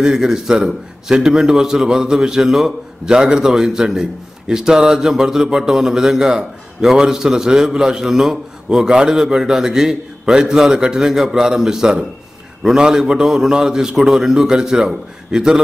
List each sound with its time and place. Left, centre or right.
0.0 s a man's voice: centre